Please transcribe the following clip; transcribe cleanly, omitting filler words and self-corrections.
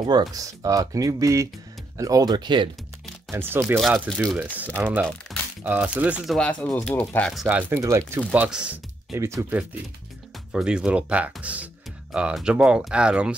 Works. Can you be an older kid and still be allowed to do this? I don't know. So this is the last of those little packs, guys. I think they're like $2, maybe $2.50 for these little packs. Jamal Adams.